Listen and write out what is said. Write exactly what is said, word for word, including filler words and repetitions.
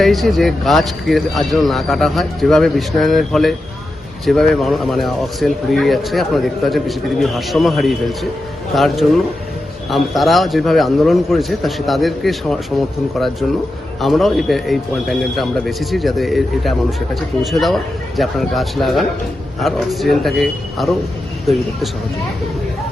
চাইছি যে গাছ আর যেন না কাটা হয়। যেভাবে বিশ্বায়নের ফলে যেভাবে মানে অক্সিজেন ফুরিয়ে যাচ্ছে, আপনারা দেখতে পাচ্ছেন পৃথিবীর ভারসাম্য হারিয়ে ফেলছে, তার জন্য তারা যেভাবে আন্দোলন করেছে তা সে তাদেরকে সমর্থন করার জন্য আমরাও এই এই প্যান্ডেলটা আমরা বেছেছি, যাতে এটা মানুষের কাছে পৌঁছে দেওয়া, যে আপনারা গাছ লাগান আর অক্সিজেনটাকে আরও তৈরি করতে সাহায্য করুন।